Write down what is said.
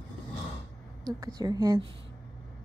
Look at your hand.